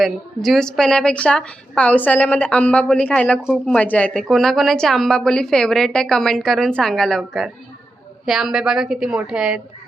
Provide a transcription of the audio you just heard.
Juice पिण्यापेक्षा पावसाळ्यामध्ये आंबापोळी खायला खूप मजा येते. कोणाकोणाची आंबापोळी फेवरेट आहे, कमेंट करून सांगा लवकर. हे आंबे बघा किती मोठे आहेत.